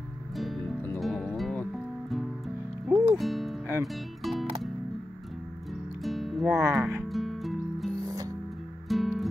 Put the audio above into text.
ទំនងអូ អែមវ៉ា។